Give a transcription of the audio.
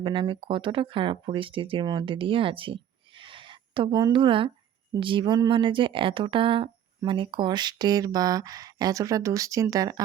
আমি কতটা খারাপ পরিস্থিতির মধ্যে দিয়ে আছি। তো বন্ধুরা, জীবন মানে যে এতটা মানে কষ্টের বা এতটা দুশ্চিন্তার।